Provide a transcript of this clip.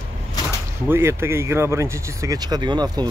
Bu ertaga 21-число ga chiqadigan avtobus.